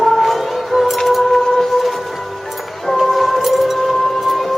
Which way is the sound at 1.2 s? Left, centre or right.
Centre.